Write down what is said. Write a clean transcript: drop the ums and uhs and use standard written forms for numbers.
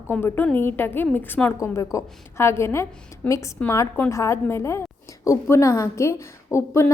ಹಾಕ್ಕೊಂಬಿಟ್ಟು ನೀಟಾಗಿ ಮಿಕ್ಸ್ ಮಾಡ್ಕೊಬೇಕು. ಹಾಗೆಯೇ ಮಿಕ್ಸ್ ಮಾಡ್ಕೊಂಡು ಆದಮೇಲೆ ಉಪ್ಪನ್ನ ಹಾಕಿ, ಉಪ್ಪನ್ನು.